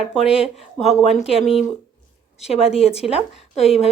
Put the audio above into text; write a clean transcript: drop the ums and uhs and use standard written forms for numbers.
তারপরে ভগবানকে আমি সেবা দিয়েছিলাম। তো এইভাবে।